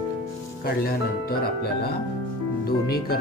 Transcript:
काढल्यानंतर आपल्याला दोन्ही.